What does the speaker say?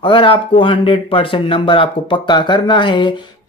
अगर आपको 100% नंबर आपको पक्का करना है।